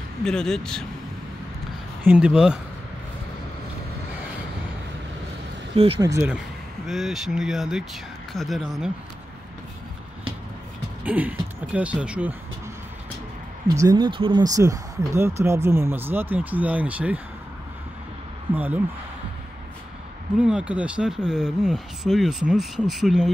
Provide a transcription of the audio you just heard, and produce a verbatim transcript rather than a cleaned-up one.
Bir adet hindiba. Görüşmek üzere. Ve şimdi geldik kader anı. Arkadaşlar şu cennet hurması ya da Trabzon hurması, zaten ikisi de aynı şey. Malum. Bunun arkadaşlar bunu soyuyorsunuz. Usulüne